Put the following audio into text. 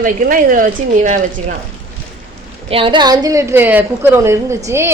வைக்கலாம், இதில் வச்சு நீ வேக வச்சுக்கலாம். என்கிட்ட 5 லிட்ரு குக்கர் ஒன்று இருந்துச்சு.